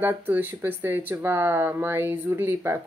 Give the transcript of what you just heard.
Dat și peste ceva mai zurli pe acolo.